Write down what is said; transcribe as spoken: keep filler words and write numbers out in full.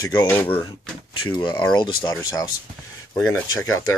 To go over to uh, our oldest daughter's house. We're gonna check out their